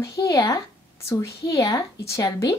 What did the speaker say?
Here to here, it shall be